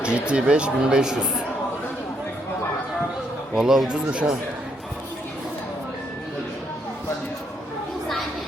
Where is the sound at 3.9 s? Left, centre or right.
Centre.